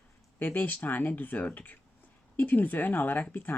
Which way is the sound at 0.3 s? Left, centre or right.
Left.